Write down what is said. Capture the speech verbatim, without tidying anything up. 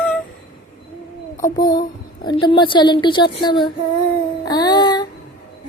అబ్బో, ఏంటమ్మా సైలెంట్ చేస్తున్నావు? ఆ.